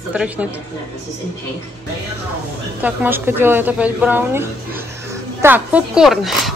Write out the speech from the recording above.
Дрыхнет. Так, Машка делает опять брауни. Так, попкорн.